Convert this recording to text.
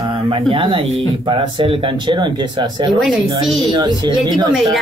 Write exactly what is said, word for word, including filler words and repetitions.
Mañana y para hacer el canchero empieza a hacer. Y bueno, y sí, y, y el tipo me dirá.